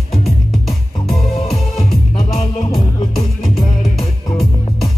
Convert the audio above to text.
నరాల్లో మోగుతుంది clarinet.